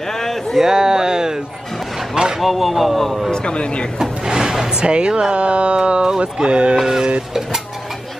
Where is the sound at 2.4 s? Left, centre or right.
Centre.